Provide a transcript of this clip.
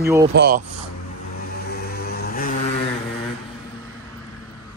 Your path.